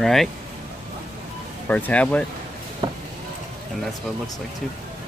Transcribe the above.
Right? For a tablet. And that's what it looks like too.